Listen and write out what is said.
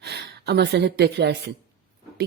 Ama sen hep beklersin. Bir